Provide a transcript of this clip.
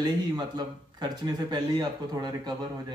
ही, मतलब खर्चने से पहले ही आपको थोड़ा रिकवर हो जाए।